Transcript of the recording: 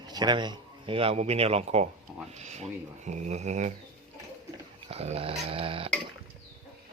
ใช่ไหมนี่ว่าบ่มีแนวรองคอ ฮ้อนบ่มีว่ะ เอาละ